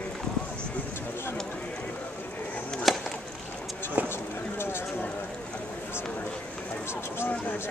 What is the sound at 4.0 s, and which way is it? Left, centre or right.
Clip-clop, right.